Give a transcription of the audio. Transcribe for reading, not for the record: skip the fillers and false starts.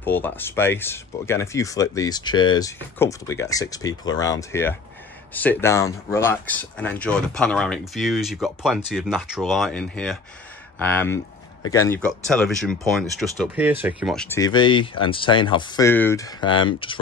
All that space. But again, if you flip these chairs, you can comfortably get six people around here. Sit down, relax, and enjoy the panoramic views. You've got plenty of natural light in here. Again, you've got television points just up here, so you can watch TV, entertain, have food, just